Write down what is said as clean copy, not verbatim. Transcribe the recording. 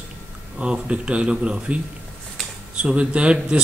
of dactylography. So with that, this